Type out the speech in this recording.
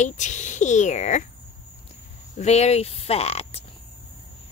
Right here. Very fat.